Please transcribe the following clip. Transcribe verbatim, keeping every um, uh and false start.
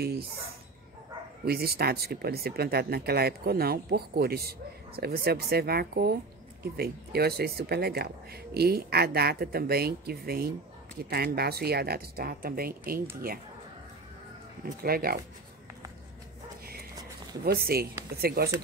os estados que podem ser plantados naquela época ou não, por cores. Só você observar a cor e ver. Eu achei super legal. E a data também que vem, que tá embaixo, e a data está também em dia. Muito legal. Você, você gosta